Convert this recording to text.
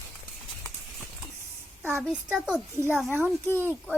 তাবিজটা তো দিলাম, এখন কি?